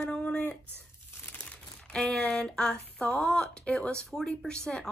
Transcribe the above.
On it, and I thought it was 40%